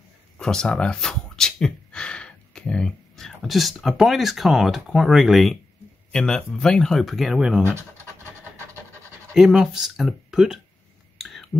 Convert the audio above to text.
Cross out that fortune. Okay. I buy this card quite regularly in the vain hope of getting a win on it. Earmuffs and a Pud.